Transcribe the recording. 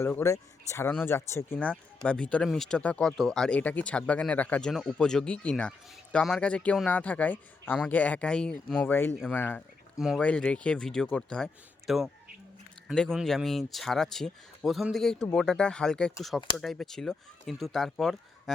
করে ছাড়ানো যাচ্ছে কি না, বা ভিতরে মিষ্টতা কত, আর এটা কি ছাদ বাগানে রাখার জন্য উপযোগী কি না। তো আমার কাছে কেউ না থাকায় আমাকে একাই মোবাইল রেখে ভিডিও করতে হয়। তো দেখুন যে আমি ছাড়াচ্ছি, প্রথম দিকে একটু বোটাটা হালকা একটু শক্ত টাইপের ছিল, কিন্তু তারপর।